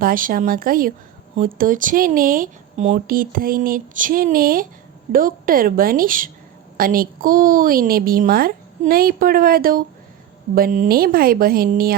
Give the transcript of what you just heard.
ભાષામાં કહ્યું, હું તો છે ને મોટી થઈને છે ને ડૉક્ટર બનીશ અને કોઈને બીમાર નહીં પડવા દઉં. બંને ભાઈ બહેનની.